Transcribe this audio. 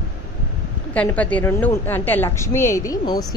గణపతి రెండు, అంటే లక్ష్మీ ఇది మోస్ట్లీ.